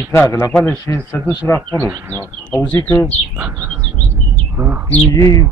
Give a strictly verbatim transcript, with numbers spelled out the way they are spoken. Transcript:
Intrare la vale și se duseră acolo. Auzit că ei.